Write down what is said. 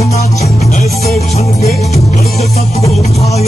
ऐसे झनके।